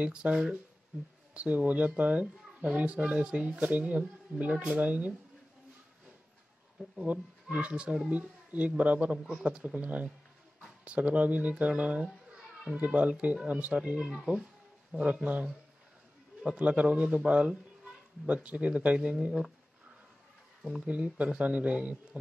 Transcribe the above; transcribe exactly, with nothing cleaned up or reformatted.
एक साइड से हो जाता है, अगली साइड ऐसे ही करेंगे हम, ब्लेड लगाएंगे और दूसरी साइड भी एक बराबर हमको खत रखना है, सकरा भी नहीं करना है, उनके बाल के अनुसार ही उनको रखना है। पतला करोगे तो बाल बच्चे के दिखाई देंगे और उनके लिए परेशानी रहेगी।